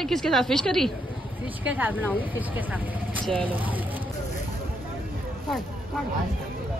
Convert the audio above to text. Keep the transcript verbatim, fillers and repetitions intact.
किसके साथ? Fish curry? Fish के साथ बनाऊंगी, फिश के साथ। चलो।